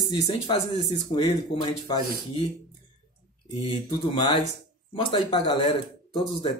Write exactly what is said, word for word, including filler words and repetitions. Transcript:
A gente faz exercício com ele, como a gente faz aqui e tudo mais. Mostra aí pra galera todos os detalhes.